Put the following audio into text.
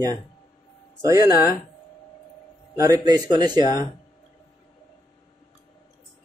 Niya. So, ayan na. Na-replace ko na siya.